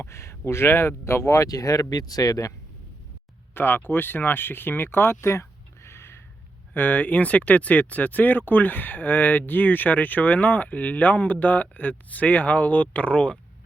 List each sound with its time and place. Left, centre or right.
0.0 s speech: left
3.5 s speech: left
6.7 s speech: left